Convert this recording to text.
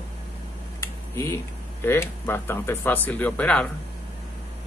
Y es bastante fácil de operar.